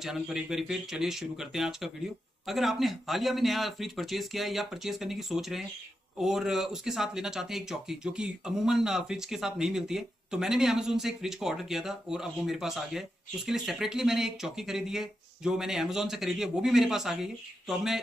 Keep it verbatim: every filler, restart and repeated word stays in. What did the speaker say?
Channel पर एक बार फिर। चलिए शुरू करते हैं आज का वीडियो। अगर आपने हालिया में नया फ्रिज परचेज किया है या परचेज करने की सोच रहे हैं और उसके साथ लेना चाहते हैं एक चौकी जो कि अमूमन फ्रिज के साथ नहीं मिलती है, तो मैंने भी अमेज़न से एक फ्रिज को ऑर्डर किया था और अब वो मेरे पास आ गया है। उसके लिए सेपरेटली मैंने एक चौकी खरीदी है जो मैंने अमेज़न से खरीदी है, वो भी मेरे पास आ गई है। तो अब मैं